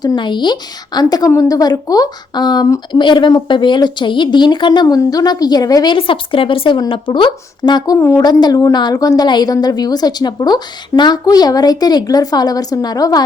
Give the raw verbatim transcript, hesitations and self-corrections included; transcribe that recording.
వస్తున్నాయి. అంతకు ముందు వరకు ఇరవై ముప్పై వేలు వచ్చాయి. దీనికన్నా ముందు నాకు ఇరవై వేలు సబ్స్క్రైబర్సే ఉన్నప్పుడు నాకు మూడు వందలు, నాలుగు వందలు, ఐదు వందలు వ్యూస్ వచ్చినప్పుడు నాకు ఎవరైతే రెగ్యులర్ ఫాలోవర్స్ ఉన్నారో వాళ్ళు.